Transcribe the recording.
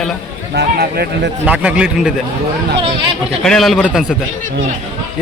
4-4 litre. 4-4 litre ಹಿಂಡಿದೆ. Okay, ಕಡೆಯಲ್ಲಿ ಬರುತ್ತೆ ಅನ್ಸುತ್ತೆ.